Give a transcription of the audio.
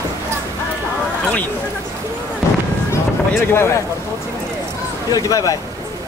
どこにいんの？ひろきバイバイ。ひろきバイバイ。